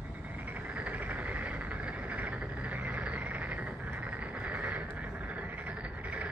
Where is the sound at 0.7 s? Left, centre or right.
Right.